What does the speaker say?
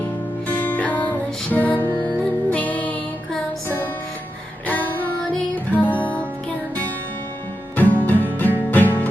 เพราะว่าฉันนั้นมีความสุขเมื่อเราได้พบกัน